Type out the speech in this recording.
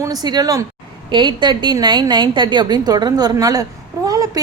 3 சீரியலும் 8:30, 9, 9:30 அப்படின்னு தொடர்ந்து வரனால ஒரு வேளை.